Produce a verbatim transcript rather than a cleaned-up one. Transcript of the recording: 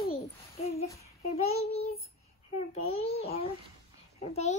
Her, her babies, her baby, and her baby.